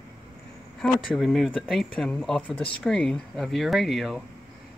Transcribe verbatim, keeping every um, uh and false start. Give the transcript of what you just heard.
How to remove the A P I M off of the screen of your radio.